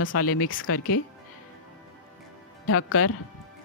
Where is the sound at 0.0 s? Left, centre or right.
Left.